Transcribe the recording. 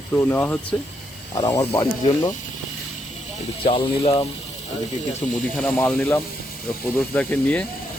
নেওয়া হচ্ছে। আর আমার বাড়ির জন্য একটু চাল নিলাম, এদিকে কিছু মুদিখানা মাল নিলাম। প্রদোষদাকে নিয়ে।